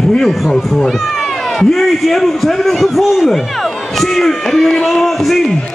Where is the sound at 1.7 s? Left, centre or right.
Centre.